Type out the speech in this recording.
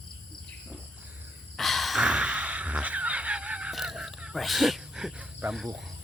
Fresh from buko.